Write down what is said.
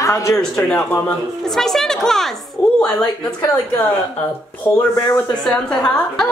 How'd yours turn out, Mama? It's my Santa Claus. Ooh, I like, that's kind of like a polar bear with a Santa hat. I